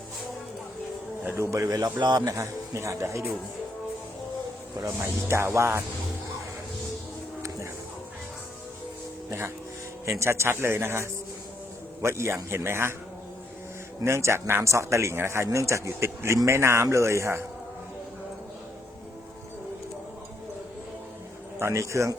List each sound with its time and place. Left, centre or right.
1.4 s speech: right
1.7 s a man's voice: right
2.4 s speech: right
4.9 s speech: right
10.1 s speech: right
14.0 s speech: right
21.6 s speech: right